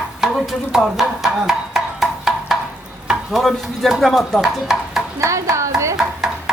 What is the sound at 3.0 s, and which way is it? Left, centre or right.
Stir, centre.